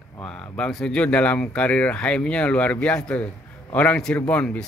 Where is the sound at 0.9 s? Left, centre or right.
Centre.